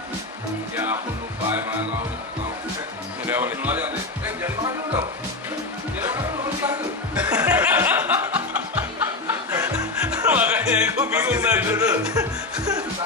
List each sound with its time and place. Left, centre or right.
0.7 s music: centre
3.3 s music: centre
12.1 s chuckle: centre